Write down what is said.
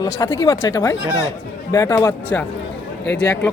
সাথে কি বাচ্চা এটা ভাই? বেটা বাচ্চা। এই যে 1 লক্ষ।